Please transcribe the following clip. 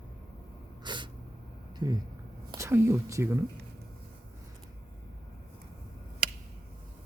창이 없지 이거는?